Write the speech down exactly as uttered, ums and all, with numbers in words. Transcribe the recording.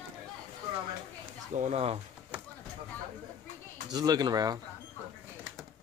What's going on, man? What's going on? Just looking around.